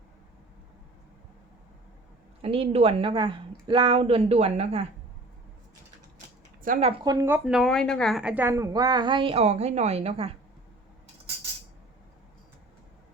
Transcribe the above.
อันนี้ด่วนเนาะค่ะลาวด่วนๆเนาะค่ะ สำหรับคนงบน้อยเนาะค่ะอาจารย์บอกว่าให้ออกให้หน่อยเนาะค่ะ